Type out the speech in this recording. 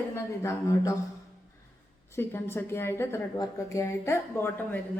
വരുന്നത് ഇതാണ് കേട്ടോ. സീക്വൻസ് ഒക്കെ ആയിട്ട് ത്രെഡ് വർക്കൊക്കെ ആയിട്ട് ബോട്ടം വരുന്നത്.